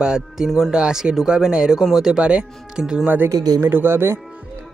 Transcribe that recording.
বা 3 ঘন্টা আজকে ঢুকাবে না, এরকম হতে পারে, কিন্তু তোমাদেরকে গেমে ঢুকাবে।